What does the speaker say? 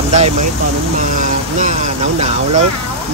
ได้ไหมตอนนั้นมาหน้าหนาวหนาวๆแล้ว